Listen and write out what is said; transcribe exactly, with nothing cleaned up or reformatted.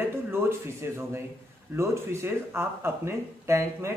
तो लोच फिशेज हो गई। लोच फिशेज आप अपने टैंक में।